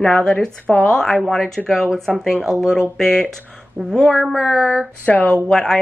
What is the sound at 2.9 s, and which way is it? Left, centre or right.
Speech, centre.